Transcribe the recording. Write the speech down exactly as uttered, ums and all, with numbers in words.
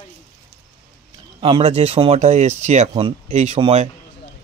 আমরা যে সময়টায় এসছি এখন, এই সময়।